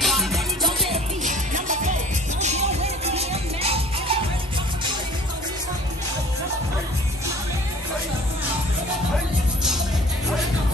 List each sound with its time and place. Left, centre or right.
0.0 s music: centre
0.9 s music: right